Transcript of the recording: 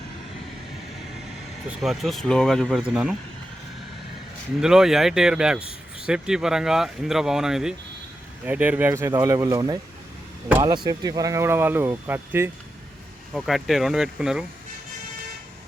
చూసుకోవచ్చు, స్లోగా చూపెడుతున్నాను. ఇందులో 8 air bags, safety పరంగా ఇంద్రభవనం ఇది. 8 ఎయిర్ బ్యాగ్స్ అయితే అవైలబుల్లో ఉన్నాయి. వాళ్ళ సేఫ్టీ పరంగా కూడా వాళ్ళు కత్తి, ఒక కట్టె రెండు పెట్టుకున్నారు.